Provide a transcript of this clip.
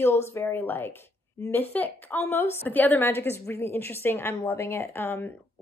Feels very like mythic almost. But the other magic is really interesting. I'm loving it.